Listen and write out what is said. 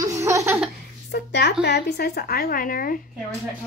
It's not that bad besides the eyeliner. Okay, where's that?